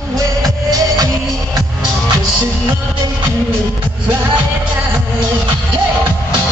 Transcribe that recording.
Away, pushing Monday through Friday night. Hey!